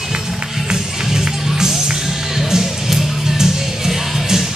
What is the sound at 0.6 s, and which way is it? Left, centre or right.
Music, centre.